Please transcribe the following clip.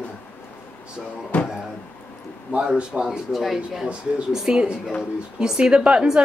So I had my responsibilities plus his responsibilities. You see the buttons that